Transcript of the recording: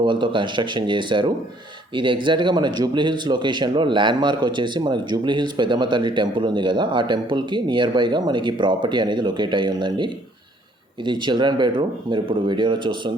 అప్రూవల్తో construction చేశారు. ఇది ఎగ్జాక్ట్గా మన జూబ్లీ హిల్స్ లొకేషన్లో ల్యాండ్ మార్క్ వచ్చేసి మనకి జూబ్లీ హిల్స్ పెద్దమ్మ తల్లి టెంపుల్ ఉంది కదా, ఆ టెంపుల్కి నియర్ బైగా మనకి ప్రాపర్టీ అనేది లొకేట్ అయ్యి ఉందండి. ఇది చిల్డ్రన్ బెడ్రూమ్, మీరు ఇప్పుడు వీడియోలో చూస్తుంది.